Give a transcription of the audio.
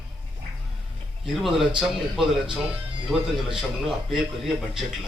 20 லட்சம், 30 லட்சம், 25 லட்சம்னு அப்பயே பெரிய பட்ஜெட்டில்.